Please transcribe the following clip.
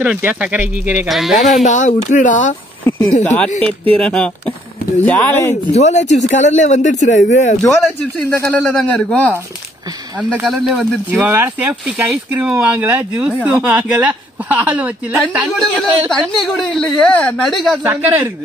சக்கரை கீக்கரை கலந்து வேணாம்டா, விட்டுருடா. சாட்டே தீரணும். சேலஞ்ச். ஜோலோ சிப்ஸ் கலர்லயே வந்துடுச்சுடா இது. ஜோலோ சிப்ஸ் இந்த கலர்ல தாங்க இருக்கும், அந்த கலர்லயே வந்துடுச்சு. இவன் வேற சேஃப்டிக்கு ஐஸ்கிரீமும் வாங்கல, ஜூஸும் வாங்கல, பாலும் வச்சுல, தண்ணி கூட இல்லையே. நடுக்காட்டுல சக்கரை இருக்குது.